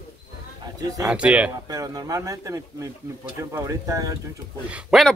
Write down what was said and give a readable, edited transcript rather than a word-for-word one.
Así sí, Así es. Pero normalmente mi porción favorita es el chunchucuy. Bueno.